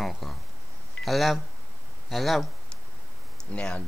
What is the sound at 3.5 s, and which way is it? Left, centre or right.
Speech, centre.